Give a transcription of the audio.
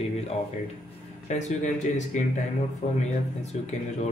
We will off it. Friends, you can change screen timeout from here. Friends, you can use.